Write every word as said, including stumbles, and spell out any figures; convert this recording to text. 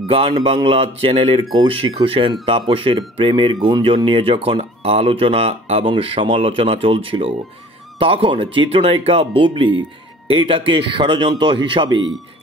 গান বাংলা চ্যানেলের কৌশিক হোসেন তাপসের প্রেমের গুঞ্জন নিয়ে যখন আলোচনা এবং সমালোচনা চলছিল, তখন চিত্রনায়িকা বুবলি এইটাকে ষড়যন্ত্র হিসাবেই।